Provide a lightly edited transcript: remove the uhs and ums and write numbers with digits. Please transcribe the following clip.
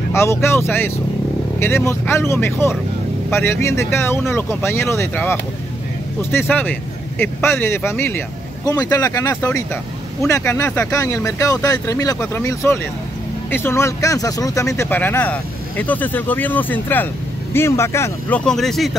Abocados a eso. Queremos algo mejor para el bien de cada uno de los compañeros de trabajo. Usted sabe, es padre de familia. ¿Cómo está la canasta ahorita? Una canasta acá en el mercado está de 3.000 a 4.000 soles. Eso no alcanza absolutamente para nada. Entonces el gobierno central, bien bacán, los congresistas.